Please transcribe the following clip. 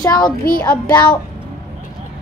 Shall be about.